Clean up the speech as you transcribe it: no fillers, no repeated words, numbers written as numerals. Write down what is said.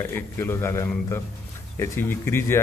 1 kilo झाल्यानंतर याची विक्री जी.